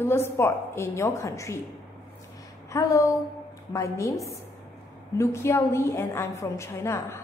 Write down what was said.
Sport in your country? Hello, my name's Nukia Lee and I'm from China.